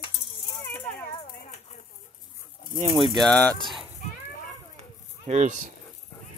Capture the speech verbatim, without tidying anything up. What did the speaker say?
Then we've got, here's